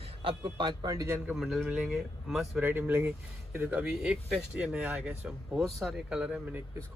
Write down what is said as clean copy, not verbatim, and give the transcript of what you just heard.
आपको 5-5 डिजाइन के बंडल मिलेंगे, मस्त वैरायटी मिलेंगी। ये देखो अभी एक टेस्ट ये नया आएगा, इसमें बहुत सारे कलर है। मैंने एक पीस।